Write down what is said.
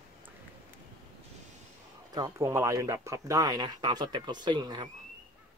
ก็พวงมาลัยเป็นแบบพับได้นะ ตามสเต็ปรถซิ่งนะครับ